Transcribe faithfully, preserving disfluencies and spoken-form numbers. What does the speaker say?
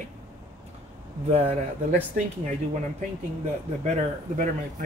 That uh, the less thinking I do when I'm painting, the, the better the better my, my